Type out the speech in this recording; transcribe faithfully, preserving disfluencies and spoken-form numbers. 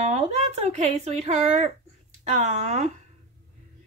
Oh, that's okay, sweetheart. Aw.